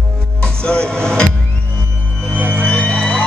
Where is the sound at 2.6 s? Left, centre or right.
Left.